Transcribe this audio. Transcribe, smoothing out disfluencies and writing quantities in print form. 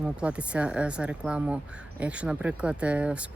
Платиться за рекламу. Якщо, наприклад, в